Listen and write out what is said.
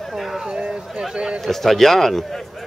Está allá.